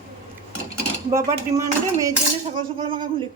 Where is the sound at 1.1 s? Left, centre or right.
Centre.